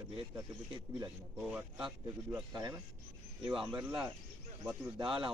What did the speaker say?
බෙහෙත් වතු පුතේ තිබිලා තියෙනවා. කෝවක්කා, සුදු අක්කා එහෙම ඒවා අඹරලා වතුර දාලා.